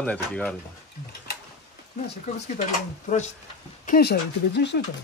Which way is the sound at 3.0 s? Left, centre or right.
Centre.